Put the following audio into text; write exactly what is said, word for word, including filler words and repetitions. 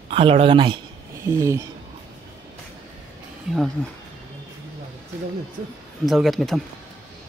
आला का नाही हे हे असं. जाऊ घ्यात मी थांब.